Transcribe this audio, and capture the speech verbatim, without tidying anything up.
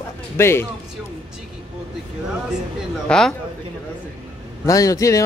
B. Opción, chiqui, o te quedas en la ¿Ah? Nadie lo tiene.